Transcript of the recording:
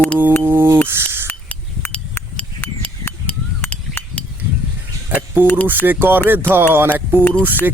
পুরুষ। এক পুরুষে করে ধন, এক পুরুষে।